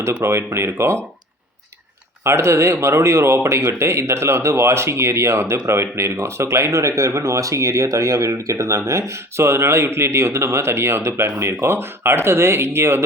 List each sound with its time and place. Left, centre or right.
0.2 s speech: right
2.2 s speech: right